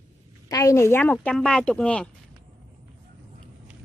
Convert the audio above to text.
Cây này giá 130.000.